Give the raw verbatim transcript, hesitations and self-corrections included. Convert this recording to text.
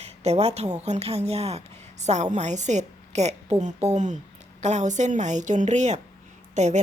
แต่ว่าทอค่อนข้างยาก สาวไหมเสร็จแกะปุ่มปม เกลาเส้นไหมจนเรียบ แต่เว